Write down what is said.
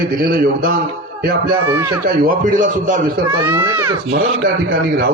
दिलेलं योगदान हे आपल्या भविष्याच्या युवा पिढीला सुद्धा विसरता येऊ नये, त्याचं स्मरण त्या ठिकाणी राहू.